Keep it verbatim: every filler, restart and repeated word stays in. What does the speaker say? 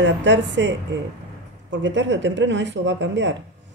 Adaptarse, eh, porque tarde o temprano eso va a cambiar.